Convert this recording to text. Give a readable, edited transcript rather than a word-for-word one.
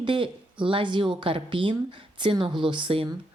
Лазіокарпін, циноглосин.